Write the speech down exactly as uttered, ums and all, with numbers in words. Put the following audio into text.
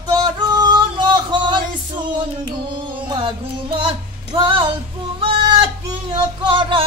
তৰু নহয়চোন গোমা গোমা, ভাল পোৱা কিয় কৰা?